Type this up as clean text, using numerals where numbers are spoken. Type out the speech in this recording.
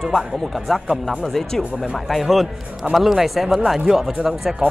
Cho các bạn có một cảm giác cầm nắm là dễ chịu và mềm mại tay hơn. Mặt lưng này sẽ vẫn là nhựa và chúng ta cũng sẽ có.